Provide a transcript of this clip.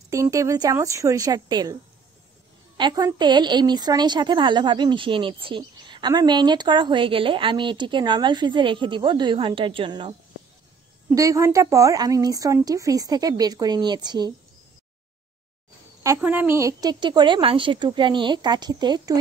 3 table চামচ সরিষার তেল। এখন তেল এই মিশ্রণের সাথে ভালোভাবে মিশিয়ে নিচ্ছি। আমার ম্যারিনেট করা হয়ে গেলে আমি এটিকে নর্মাল ফ্রিজে রেখে দিব 2 ঘন্টার জন্য। 2 ঘন্টা পর আমি মিশ্রণটি ফ্রিজ থেকে বের করে নিয়েছি। এখন আমি একটি একটি করে মাংসের টুকরা নিয়ে কাঠিতে 2